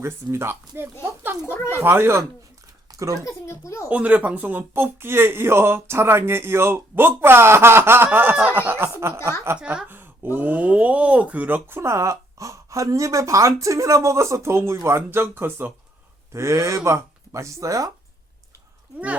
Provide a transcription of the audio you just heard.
보겠습니다. 네, 먹방 먹방. 과연 그럼 이렇게 생겼고요. 오늘의 방송은 뽑기에 이어 자랑에 이어 먹방. 이렇습니다. 자, 오, 그렇구나. 한 입에 반틈이나 먹었어. 동우 완전 컸어. 대박. 맛있어요? 네.